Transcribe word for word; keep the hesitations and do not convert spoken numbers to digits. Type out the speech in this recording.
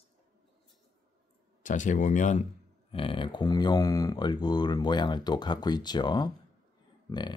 자세히 보면 공룡 얼굴 모양을 또 갖고 있죠. 네.